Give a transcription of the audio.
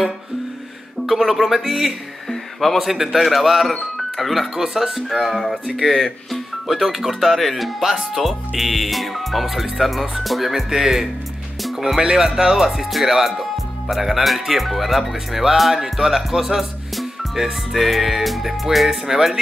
Como lo prometí, vamos a intentar grabar algunas cosas, así que hoy tengo que cortar el pasto y vamos a alistarnos. Obviamente, como me he levantado, así estoy grabando, para ganar el tiempo, ¿verdad? Porque si me baño y todas las cosas, después se me va el